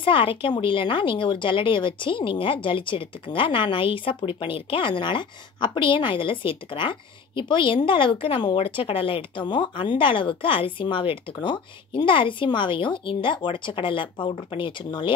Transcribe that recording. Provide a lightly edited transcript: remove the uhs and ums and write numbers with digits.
அரைக்க முடியலன்னா நீங்கள் ஒரு ஜல்லடையை வச்சு நீங்கள் ஜலிச்சு எடுத்துக்கோங்க. நான் நைஸாக பொடி பண்ணியிருக்கேன், அதனால் அப்படியே நான் இதில் சேர்த்துக்கிறேன். இப்போது எந்த அளவுக்கு நம்ம உடச்ச கடலை எடுத்தோமோ அந்த அளவுக்கு அரிசி மாவு எடுத்துக்கணும். இந்த அரிசி மாவையும் இந்த உடச்ச கடலை பவுட்ரு பண்ணி வச்சுருந்தோம் இல்லையா,